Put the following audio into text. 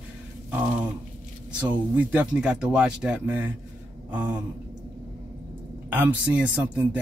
So we definitely got to watch that, man. I'm seeing something that